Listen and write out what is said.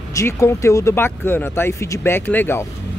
de conteúdo bacana, tá? E feedback legal.